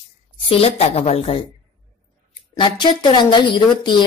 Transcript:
சில தகவல்கள். நட்சத்திரங்கள் 27.